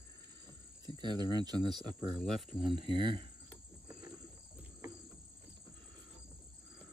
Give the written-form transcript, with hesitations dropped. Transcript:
I think I have the wrench on this upper left one here.